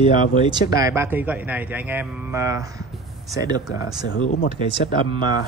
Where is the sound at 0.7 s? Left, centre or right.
Centre.